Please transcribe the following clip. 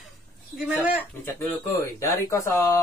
Gimana? Mencet dulu kuy, dari kosong.